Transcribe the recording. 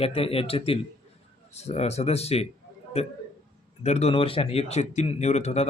याच्यातील सदस्य दर 2 वर्षांनी 103 निवृत्त होतात.